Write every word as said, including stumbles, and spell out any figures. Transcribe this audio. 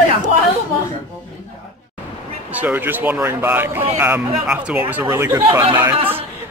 So just wandering back um, after what was a really good fun night.